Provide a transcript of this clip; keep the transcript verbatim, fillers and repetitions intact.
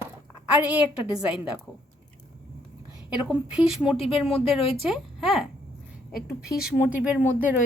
আর এই একটা ডিজাইন দেখো, এরকম ফিশ মোটিভের মধ্যে রয়েছে। হ্যাঁ, একটু ফিশ মোটিভের মধ্যে রয়েছে।